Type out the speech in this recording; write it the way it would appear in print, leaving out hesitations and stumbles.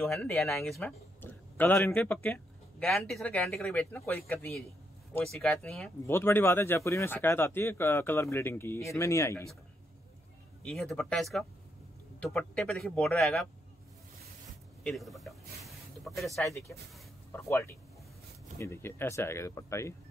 जो है ना डिजाइन आएंगे इसमें। कलर इनके पक्के हैं? Guarantee sir, guarantee करके बेचना, कोई दिक्कत नहीं है जी, कोई शिकायत नहीं है। बहुत बड़ी बात है, जयपुरी में शिकायत आती है कलर ब्लीडिंग की, इसमें नहीं आएगी। ये है दुपट्टा इसका, दुपट्टे पे देखिए बॉर्डर आएगा। ये देखो दुपट्टा, दुपट्टे का साइज देखिए और क्वालिटी। ये देखिए ऐसे आएगा दुपट्टा ये।